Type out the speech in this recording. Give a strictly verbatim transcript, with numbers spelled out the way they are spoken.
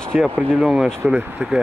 Определенная, что ли, такая.